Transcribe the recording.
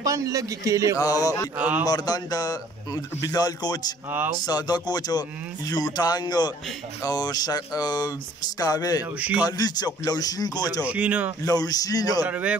پن لګي کېلې. مردان د بلال کوچ، ساده کوچ، یوټانګ او سکاوي، کالی چوک، لوشین کوچ، لوشین.